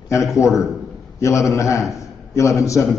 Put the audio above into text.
And a quarter, 11 and a half, 11 7.